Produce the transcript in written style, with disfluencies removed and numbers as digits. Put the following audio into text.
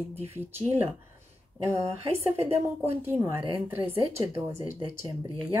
Dificilă. Hai să vedem în continuare, între 10-20 decembrie.